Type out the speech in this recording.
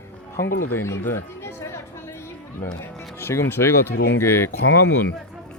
한글로 되어 있는데, 네, 지금 저희가 들어온 게 광화문.